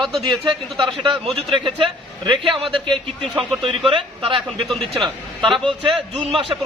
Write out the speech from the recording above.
বরাদ্দ দিয়েছে, কিন্তু তারা সেটা মজুত রেখেছে, রেখে আমাদেরকে এই কৃত্রিম সংকট তৈরি করে তারা এখন বেতন দিচ্ছে না। তারা বলছে জুন মাসে।